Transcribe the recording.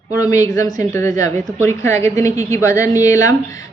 বড় মেয়ে এক্সাম সেন্টারে যাবে। তো পরীক্ষার আগের দিনে কী কী বাজার নিয়ে এলাম।